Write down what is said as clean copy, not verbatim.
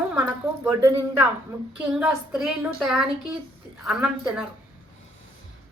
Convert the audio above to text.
మనకు బొడ్డు నిండా, ముఖ్యంగా స్త్రీలు టయానికి అన్నం తినరు.